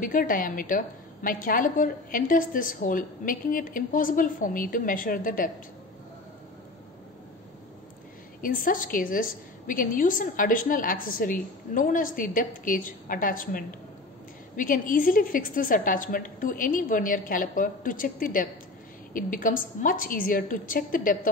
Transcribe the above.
Bigger diameter, my caliper enters this hole, making it impossible for me to measure the depth. In such cases, we can use an additional accessory known as the depth gauge attachment. We can easily fix this attachment to any vernier caliper to check the depth. It becomes much easier to check the depth.